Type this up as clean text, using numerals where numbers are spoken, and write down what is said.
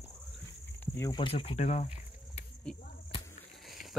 ये ऊपर से फूटेगा।